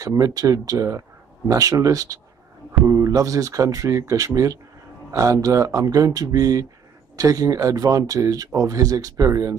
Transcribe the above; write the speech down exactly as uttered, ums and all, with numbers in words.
Committed uh, nationalist who loves his country, Kashmir, and uh, I'm going to be taking advantage of his experience.